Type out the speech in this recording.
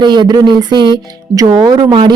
ಎದುರು ನಿಲ್ಲಿಸಿ ಜೋರು ಮಾಡಿ.